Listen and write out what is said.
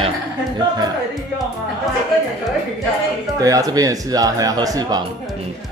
都可以利用啊，这边也可以啊。对啊，这边也是啊，还有和室房，嗯。